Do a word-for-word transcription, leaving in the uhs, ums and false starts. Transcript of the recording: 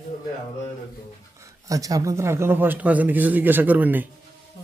আচ্ছা, আপনাদের আর কোনো প্রশ্ন আছে না? কিছু জিজ্ঞাসা করবেন নি?